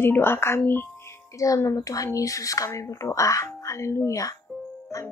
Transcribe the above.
Doa kami. Di dalam nama Tuhan Yesus kami berdoa. Haleluya. Amin.